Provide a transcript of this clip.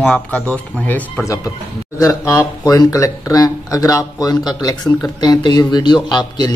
आपका दोस्त महेश प्रजापति। अगर आप कॉइन कलेक्टर हैं, अगर आप कॉइन का कलेक्शन करते हैं तो ये वीडियो आपके लिए।